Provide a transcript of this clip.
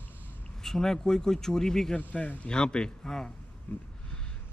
सुना है कोई कोई चोरी भी करता है यहाँ पे। हाँ।